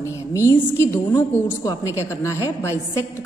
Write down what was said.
है। मींस कि दोनों कोर्ड्स को आपने क्या करना है, बाइसेक्ट।